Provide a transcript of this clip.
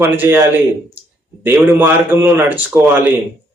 పనిచేయాలి, దేవుని మార్గంలో నడుచుకోవాలి.